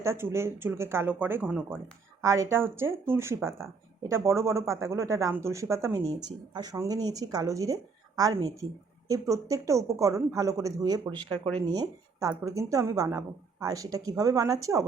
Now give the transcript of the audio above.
এটা চুলকে কালো করে, ঘন করে। আর এটা হচ্ছে তুলসী পাতা, এটা বড় বড় পাতাগুলো, এটা রাম তুলসী পাতা আমি নিয়েছি। আর সঙ্গে নিয়েছি কালো জিরে আর মেথি। এই প্রত্যেকটা উপকরণ ভালো করে ধুয়ে পরিষ্কার করে নিয়ে তারপরে কিন্তু আমি বানাবো। আর সেটা কিভাবে বানাচ্ছি।